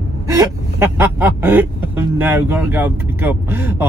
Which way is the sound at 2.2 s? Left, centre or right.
Centre.